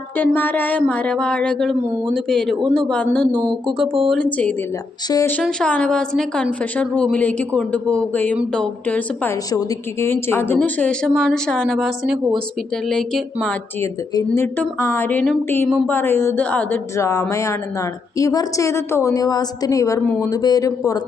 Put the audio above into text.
ക്യാപ്റ്റന്മാരായ മരവാഴകൾ 3 പേര് ഒന്ന് വന്ന് നോക്കുക പോലും ചെയ്തില്ല. ശേഷം ഷാനവാസിനെ കൺഫെഷൻ റൂമിലേക്ക് കൊണ്ടുപോവുകയും ഡോക്ടേഴ്സ് പരിശോധിക്കുകയും ചെയ്തു. അതിനുശേഷമാണ് ഷാനവാസിനെ ഹോസ്പിറ്റലിലേക്ക് മാറ്റിയത്. എന്നിട്ടും ആര്യനും ടീമും പറയുന്നത് അത് ഡ്രാമയാണെന്നാണ്. ഇവർ ചെയ്ത തോന്നിയവാസത്തിന് ഇവർ 3 പേരും.